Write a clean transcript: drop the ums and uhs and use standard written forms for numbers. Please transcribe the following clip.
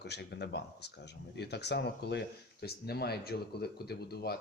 Якби на банку, скажімо. І так само, коли, тобто, немає бджоли, куди будувати.